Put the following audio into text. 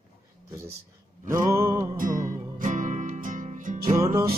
Entonces, no, yo no.